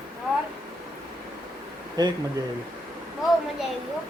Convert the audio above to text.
કેવીક મજા આવી? બહુ મજા આવી હો.